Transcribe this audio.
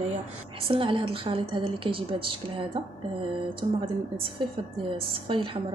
حصلنا على هذا الخليط هذا اللي كيجي بهذا الشكل هذا. ثم غادي نصفيه في الصفايه الحمراء.